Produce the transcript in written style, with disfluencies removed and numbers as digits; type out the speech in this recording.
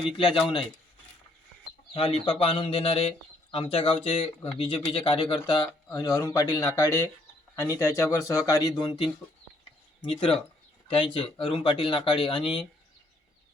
विकल्या जाऊ नये. ह्या लिफाफा आणून देणारे आमच्या गावचे BJPचे कार्यकर्ता अरुण पाटील नाकाडे आणि त्याच्यावर सहकारी 2-3 मित्र त्यांचे अरुण पाटील नाकाडे आणि.